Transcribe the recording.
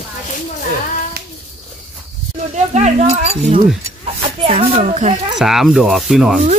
รุ่นเดียวกันเนาะ อุ้ย สามดอกค่ะ สามดอกพี่น้อง อุ้